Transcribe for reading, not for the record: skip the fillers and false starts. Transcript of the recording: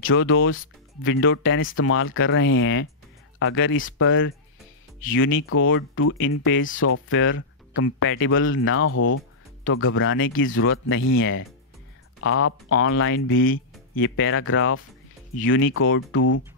जो दोस्त विंडो 10 इस्तेमाल कर रहे हैं, अगर इस पर Unicode to InPage software compatible ना हो तो घबराने की ज़रूरत नहीं है। आप ऑनलाइन भी ये paragraph Unicode to